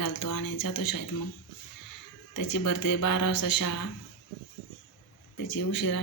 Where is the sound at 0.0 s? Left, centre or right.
Left.